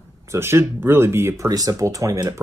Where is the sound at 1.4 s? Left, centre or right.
Right.